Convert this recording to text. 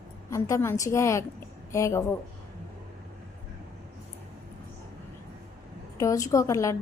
అంత మంచిగా ఏగవు. రోజుకు ఒక లడ్డు.